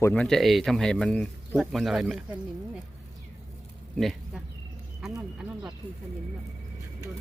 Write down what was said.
ฝนมันจะทำให้มันผุมันอะไรไหม ลวดขึ้นสนิมเนี่ย เนี่ย จ้ะอันนั้นลวดขึ้นสนิมเนี่ยโดน